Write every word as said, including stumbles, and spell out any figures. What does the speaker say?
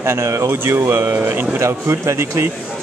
and uh, audio uh, input-output basically.